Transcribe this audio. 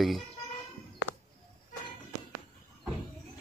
Léegi.